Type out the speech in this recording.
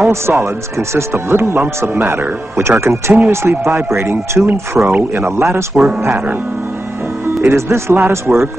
All solids consist of little lumps of matter which are continuously vibrating to and fro in a latticework pattern. It is this latticework